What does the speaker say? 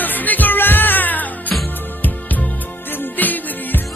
Sneak around, didn't be with you.